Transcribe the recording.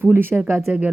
পুলিশের কাছে গেল।